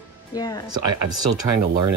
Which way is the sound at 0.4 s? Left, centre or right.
Centre.